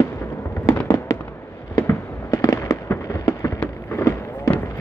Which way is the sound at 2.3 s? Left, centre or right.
Left.